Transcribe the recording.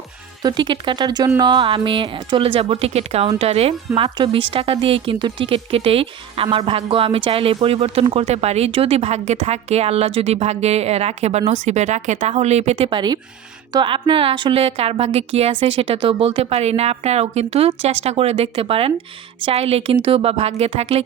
তো টিকিট কাটার জন্য আমি চলে যাব টিকিট কাউন্টারে। মাত্র 20 টাকা দিয়েই কিন্তু টিকিট কেটেই আমার ভাগ্য আমি চাইলেই পরিবর্তন করতে পারি। যদি ভাগ্যে থাকে, আল্লাহ যদি ভাগ্যে রাখে বা নসিবে রাখে তাহলেই পেতে পারি। তো আপনারা আসলে কার ভাগ্যে কী আছে সেটা তো বলতে পারি না, আপনারাও কিন্তু চেষ্টা করে দেখতে পারেন, চাইলে কিন্তু বা ভাগ্যে থাকলে।